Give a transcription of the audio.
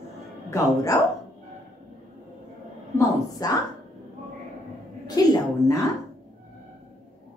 गौरव, मौसा, खिलौना।